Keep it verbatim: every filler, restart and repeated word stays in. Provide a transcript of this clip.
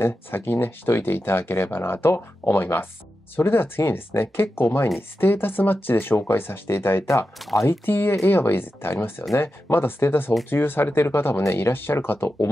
ね、先にね、しといていただければなと思います。それでは次にですね、結構前にステータスマッチで紹介させていただいたアイティーエー Airways ってありますよね。まだステータス保有されている方もね、いらっしゃるかと思